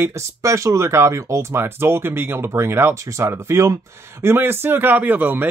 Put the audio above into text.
Especially with their copy of Ultimaya Tzolkin being able to bring it out to your side of the field. We play a single copy of